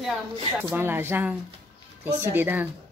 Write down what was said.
Souvent l'argent, c'est ici dedans.